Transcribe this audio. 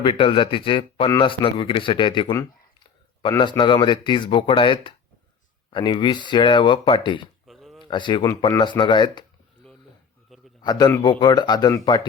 Beetle जातीचे 50 नग विक्रीसाठी आहेत. एकूण 50 नगामध्ये 30 बोकड आहेत आणि 20 शेळ्या व पाटी असे एकूण 50 नग आहेत. आदन बोकड, आदन पाटी.